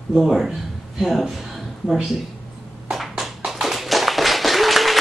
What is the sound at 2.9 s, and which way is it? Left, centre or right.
Tap, centre.